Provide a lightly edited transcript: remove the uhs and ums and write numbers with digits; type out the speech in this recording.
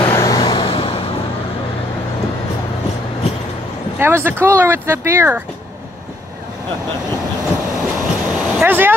That was the cooler with the beer. There's the other.